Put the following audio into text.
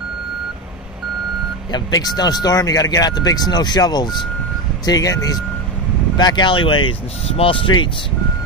You have a big snowstorm, you got to get out the big snow shovels till you get in these back alleyways and small streets.